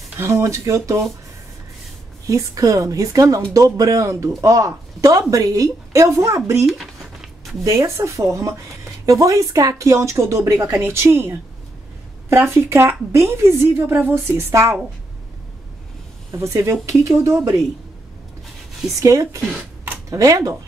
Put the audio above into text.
Aonde que eu tô riscando. Riscando não, dobrando. Ó, dobrei. Eu vou abrir dessa forma. Eu vou riscar aqui onde que eu dobrei com a canetinha, pra ficar bem visível pra vocês, tá? Ó. Pra você ver o que que eu dobrei. Risquei aqui, tá vendo? Ó?